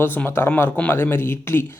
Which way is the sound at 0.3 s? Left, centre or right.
Left.